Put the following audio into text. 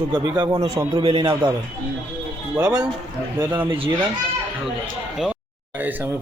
ગભી કાકોનું સોંતરું બે લઈને આવતા રહો, બરાબર? જો તને અમે જઈએ તાન. બરાબર. અમે.